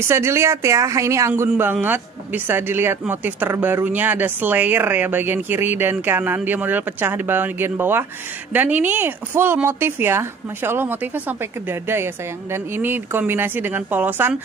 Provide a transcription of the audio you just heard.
Bisa dilihat ya, ini anggun banget. Bisa dilihat motif terbarunya ada slayer ya bagian kiri dan kanan. Dia model pecah di bagian bawah. Dan ini full motif ya. Masya Allah, motifnya sampai ke dada ya sayang. Dan ini kombinasi dengan polosan.